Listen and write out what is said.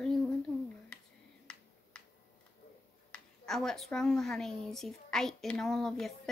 Oh, what's wrong, honey? Is you've eaten all of your food.